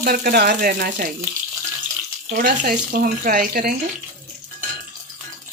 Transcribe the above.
बरकरार रहना चाहिए। थोड़ा सा इसको हम फ्राई करेंगे।